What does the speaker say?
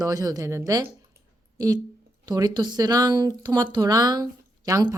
넣으셔도 되는데 이 도리토스랑 토마토랑 양파.